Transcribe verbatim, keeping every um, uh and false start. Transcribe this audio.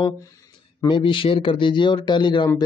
में भी शेयर कर दीजिए और टेलीग्राम पे।